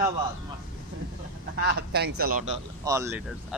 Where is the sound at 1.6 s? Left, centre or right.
Right.